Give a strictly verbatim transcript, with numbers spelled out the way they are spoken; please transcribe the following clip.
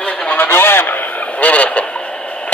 Набиваем выбросом.